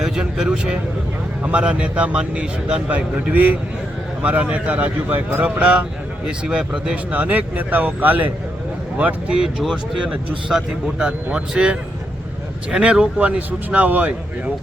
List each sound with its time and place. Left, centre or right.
0.0 s a man's voice: centre